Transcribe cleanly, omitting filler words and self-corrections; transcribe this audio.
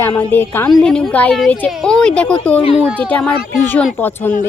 আমাদের কামধেনু গাই রয়েছে। ওই দেখো তরমুজ, যেটা আমার ভীষণ পছন্দের।